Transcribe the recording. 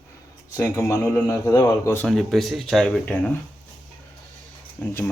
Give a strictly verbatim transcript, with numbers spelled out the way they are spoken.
So ఇంకా మనోళ్ళు ఉన్నారు కదా, వాళ్ళ కోసం అని చెప్పేసి చాయ్ పెట్టాను. మంచి.